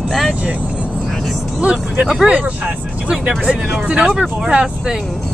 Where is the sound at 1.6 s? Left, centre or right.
Right.